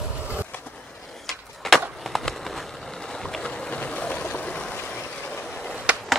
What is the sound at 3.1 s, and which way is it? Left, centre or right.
Boat, centre.